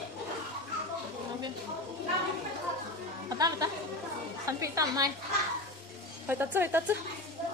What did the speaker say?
Ata, ata. Sanpi tam mai. Hoi ta chu, hoi ta chu.